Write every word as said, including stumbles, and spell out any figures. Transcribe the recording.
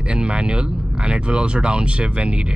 In manual, and it will also downshift when needed.